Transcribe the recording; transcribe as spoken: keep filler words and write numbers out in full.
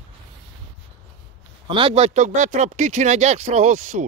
Ha megvagytok, betrap kicsin egy extra hosszú.